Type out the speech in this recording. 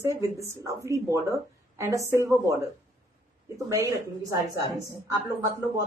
With this lovely border and a silver border. ये तो मैं ही रख लूंगी सारी साड़ीज, आप लोग मत लो, बहुत।